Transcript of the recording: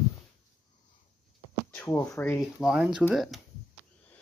2 or 3 lines with it.